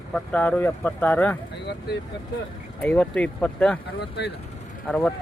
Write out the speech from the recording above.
76 76. 50 20. 50 20. 65. 60.